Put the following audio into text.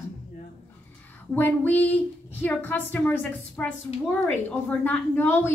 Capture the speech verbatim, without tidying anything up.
Yeah. When we hear customers express worry over not knowing